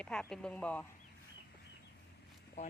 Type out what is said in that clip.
พาไปเบิ่งบ่อ